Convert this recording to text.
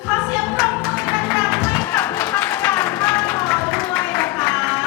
ขอเสียงปรบมือดังๆให้กับนิทรรศการผ้าทอด้วยนะคะ